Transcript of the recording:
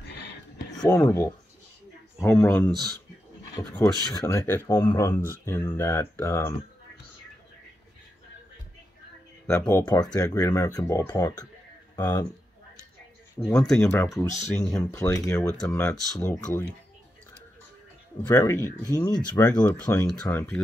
Formidable home runs. Of course, you're going to hit home runs in that ballpark there, Great American Ballpark. One thing about Bruce, seeing him play here with the Mets locally, he needs regular playing time because